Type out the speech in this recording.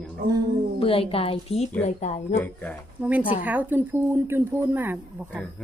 โอ้ เปลือยกายผีเปลือยกายเนาะ เปลือยกาย บ่แม่นสีขาวจุนพูนจุนพูนมาบ่ค่ะ เออ